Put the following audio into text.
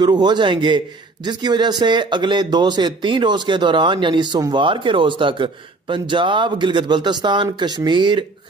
शुरू हो जाएंगे, जिसकी वजह से अगले 2 से 3 रोज के दौरान यानी सोमवार के रोज तक पंजाब, गिलगित बल्तिस्तान, कश्मीर,